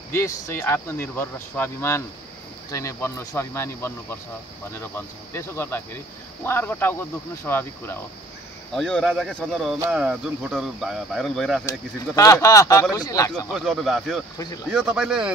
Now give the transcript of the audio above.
देश चाहिँ आत्मनिर्भर र स्वाभिमान चाहिँ नै बन्नु, स्वाभिमानी बन्नुपर्छ भनेर भन्छौँ। त्यसो गर्दाखेरि उहाँहरूको टाउको दुख्नु स्वाभाविक कुरा हो। यो राजाकै सन्दर्भमा जुन फोटोहरू भाइरल भइरहेको छ एक किसिमको, तपाईँले पोस्ट गर्नुभएको थियो, यो तपाईँले।